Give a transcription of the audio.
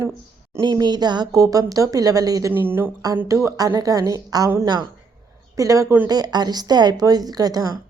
నీ మీద కోపంతో పిలవలేదు నిన్ను అంటూ అనగానే, అవునా, పిలవకుంటే అరిస్తే అయిపోయింది కదా.